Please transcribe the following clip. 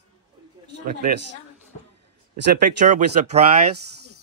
Just like this. It's a picture with the price.